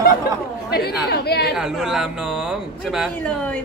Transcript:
เป็นวิธีของพี่แอน ลวนลามน้องใช่ไหม ไม่มีเลย